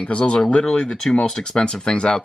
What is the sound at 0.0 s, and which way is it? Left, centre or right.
Speech, left.